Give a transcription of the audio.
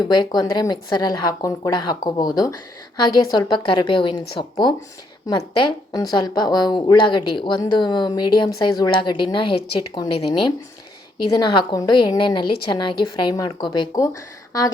ಬೇಕು ಅಂದರೆ ಮಿಕ್ಸರಲ್ಲಿ ಹಾಕ್ಕೊಂಡು ಕೂಡ ಹಾಕ್ಕೋಬೋದು. ಹಾಗೆ ಸ್ವಲ್ಪ ಕರಿಬೇವಿನ ಸೊಪ್ಪು ಮತ್ತು ಒಂದು ಸ್ವಲ್ಪ ಉಳ್ಳಾಗಡ್ಡಿ, ಒಂದು ಮೀಡಿಯಮ್ ಸೈಜ್ ಉಳ್ಳಾಗಡ್ಡಿನ ಹೆಚ್ಚಿಟ್ಕೊಂಡಿದ್ದೀನಿ. ಇದನ್ನು ಹಾಕ್ಕೊಂಡು ಎಣ್ಣೆಯಲ್ಲಿ ಚೆನ್ನಾಗಿ ಫ್ರೈ ಮಾಡ್ಕೋಬೇಕು. ಹಾಗೆ.